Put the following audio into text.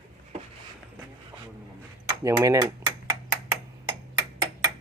ยังไม่แน่น